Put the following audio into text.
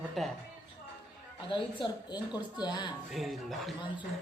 ಬಟ್ಟೆ. ಅದು 5,000 ಏನು ಕೊಡಿಸ್ತೀಯಾ? ಇಲ್ಲ. ಮನ್ಸು.